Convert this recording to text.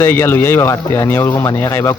গিয়া লইয়া আইবা পারতে আনি ওরকম বানাইয়া খাইবা।